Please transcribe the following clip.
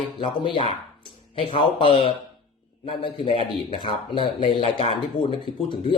เราก็ไม่อยากให้เขาเปิด นั่นคือในอดีตนะครับในรายการที่พูดนั่นคือพูดถึงเรื่อง